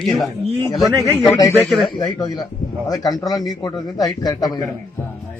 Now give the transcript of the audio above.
ಈ ಕೊನೆಗೆ ಈ height ಬೇಕೇ ಬೇಕು. ಹೈಟ್ ಹೋಗಿಲ್ಲ. ಅದೇ ಕಂಟ್ರೋಲ್ ನೀರು ಕೊಟ್ಟಿರೋದ್ರಿಂದ ಹೈಟ್ ಕರೆಕ್ಟಾಗಿ ಬಂದಿದೆ.